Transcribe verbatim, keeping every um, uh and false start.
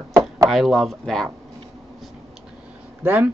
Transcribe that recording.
I love that. Then